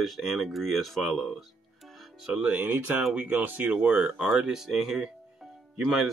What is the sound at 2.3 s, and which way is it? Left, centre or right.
Speech, right.